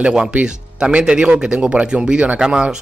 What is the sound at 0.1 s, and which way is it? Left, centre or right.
Speech, right.